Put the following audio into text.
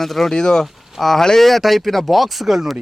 ನಂತರ ನೋಡಿ, ಇದು ಆ ಹಳೆಯ ಟೈಪಿನ ಬಾಕ್ಸ್ಗಳು ನೋಡಿ.